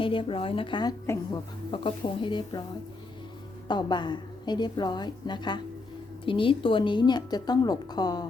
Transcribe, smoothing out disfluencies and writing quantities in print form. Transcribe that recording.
ให้เรียบร้อยนะคะ แต่งหัวแล้วก็โพงให้เรียบร้อย ต่อบ่าให้เรียบร้อยนะคะ ทีนี้ตัวนี้เนี่ยจะต้องหลบคอ